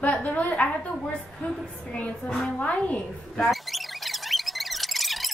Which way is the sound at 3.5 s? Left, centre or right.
Centre.